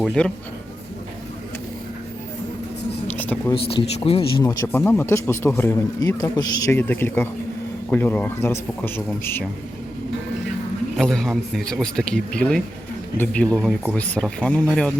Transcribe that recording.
Колір. З такою стрічкою. Жіноча панама теж по 100 гривень. І також ще є декілька кольорах. Зараз покажу вам ще. Елегантний, ось такий білий, до білого якогось сарафану нарядного.